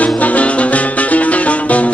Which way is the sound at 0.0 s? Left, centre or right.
Left.